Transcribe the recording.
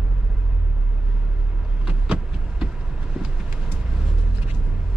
(no speech)